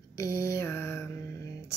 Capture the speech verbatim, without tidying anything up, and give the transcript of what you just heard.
Et euh,